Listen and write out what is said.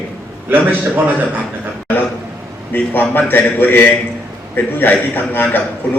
แล้วไม่ใช่เฉพาะราชภัฏนะครับแล้ว มีความมั่นใจในตัวเอง เป็นผู้ใหญ่ที่ทำงานกับคน